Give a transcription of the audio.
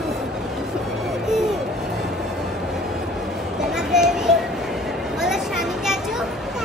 देवी बोलो शानी चाचू।